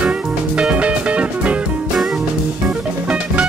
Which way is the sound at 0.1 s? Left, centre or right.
Centre.